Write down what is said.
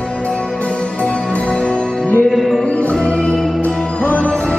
夜會。